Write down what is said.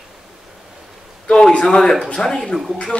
또 이상하게 부산에 있는 국회의원.